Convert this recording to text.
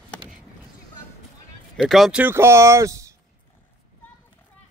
Here come two cars.